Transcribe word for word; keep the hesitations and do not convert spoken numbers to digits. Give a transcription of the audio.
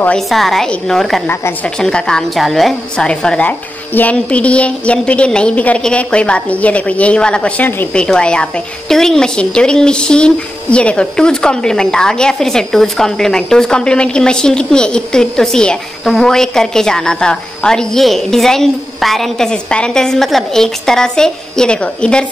Voice आ रहा है, ignore करना, कंस्ट्रक्शन का काम चालू है, sorry for that. ये N P D A, N P D A नहीं भी करके गए कोई बात नहीं। ये देखो यही वाला क्वेश्चन रिपीट हुआ है यहाँ पे। Turing machine, Turing machine, ये देखो टूज कॉम्प्लीमेंट आ गया फिर से, twos complement, twos complement की मशीन कितनी है, इत्तू इत्तू सी है, तो वो एक करके जाना था। और ये design parenthesis, parenthesis मतलब एक तरह से ये देखो इधर।